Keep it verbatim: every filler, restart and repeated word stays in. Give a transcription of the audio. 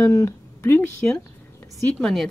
Blümchen. Das sieht man jetzt.